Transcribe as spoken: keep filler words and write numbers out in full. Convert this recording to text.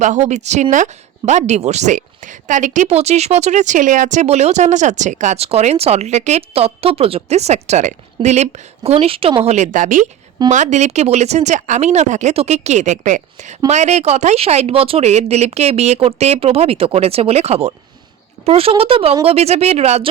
বিবাহ বিচ্ছিন্না বা ডিভোর্সে। তার একটি পঁচিশ বছরের ছেলে আছে বলেও জানা যাচ্ছে। কাজ করেন সল্টলেকের তথ্য প্রযুক্তি সেক্টরে। দিলীপ ঘনিষ্ঠ মহলের দাবি, মা দিলীপকে বলেছেন যে আমি না থাকলে তোকে কে দেখবে। মায়ের এই কথাই ষাট বছরের দিলীপকে বিয়ে করতে প্রভাবিত করেছে বলে খবর। প্রসঙ্গত, বঙ্গ বিজেপির রাজ্য।